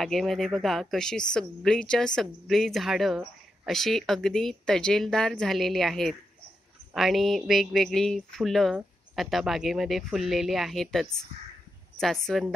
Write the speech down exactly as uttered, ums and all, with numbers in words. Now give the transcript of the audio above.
बागेमध्ये बघा कशी सगळीच्या सगळी झाडं अशी अगदी तजेलदार झालेली आहेत आणि वेगवेगळी फुलं आता बागेमध्ये फुललेली आहेतच. जास्वंद.